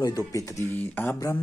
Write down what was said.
E doppietta di Abraham.